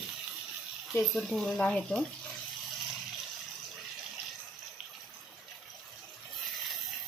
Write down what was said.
चेचून ठेवलेला आहे तो.